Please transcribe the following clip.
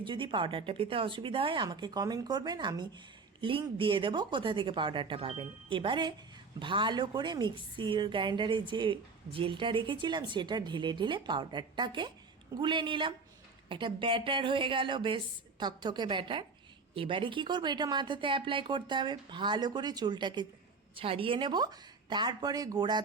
যদি পাউডারটা পেতে অসুবিধা হয় আমাকে কমেন্ট করবেন, আমি লিঙ্ক দিয়ে দেবো কোথা থেকে পাউডারটা পাবেন। এবারে ভালো করে মিক্সির গ্রাইন্ডারে যে জেলটা রেখেছিলাম সেটা ঢেলে ঢেলে পাউডারটাকে গুলে নিলাম। একটা ব্যাটার হয়ে গেল, বেশ থকথকে ব্যাটার। এবারে কি করবো, এটা মাথাতে অ্যাপ্লাই করতে হবে। ভালো করে চুলটাকে ছাড়িয়ে নেব, তারপরে গোড়া।